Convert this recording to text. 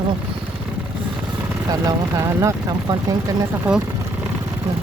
ครับเราหาเลาะทำคอนเทนต์กันนะครับผม